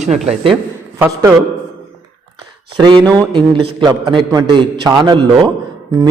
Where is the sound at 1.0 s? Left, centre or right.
Centre.